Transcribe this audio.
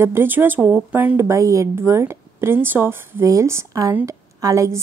The bridge was opened by Edward, Prince of Wales, and